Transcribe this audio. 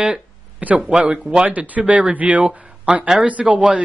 To 1 to 2 minute review on every single one of